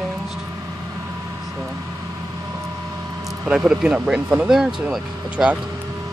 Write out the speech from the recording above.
Changed. So, but I put a peanut right in front of there to like attract.